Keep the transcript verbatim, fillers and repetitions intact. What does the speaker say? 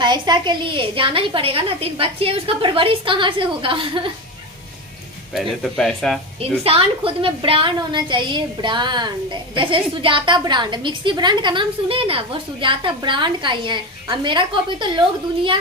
पैसा के लिए जाना ही पड़ेगा ना, तीन बच्चे हैं, उसका परवरिश कहाँ से होगा? पहले तो पैसा। इंसान खुद में ब्रांड होना चाहिए, ब्रांड। जैसे सुजाता brand, mixie brand का नाम सुने ना, वो सुजाता ब्रांड का ही है। और मेरा कॉपी तो लोग दुनिया।